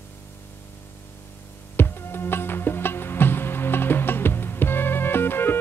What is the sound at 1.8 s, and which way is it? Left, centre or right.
Music, left.